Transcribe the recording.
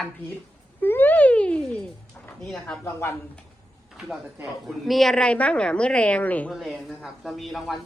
พีช นี่ นี่นะครับ รางวัลที่เราจะแจก มีอะไรบ้างอ่ะ มื้อแรงนี่ เมื่อแรงนะครับ จะมีรางวัล